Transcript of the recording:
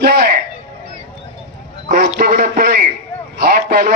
कौतुक पळे हा पहलवान.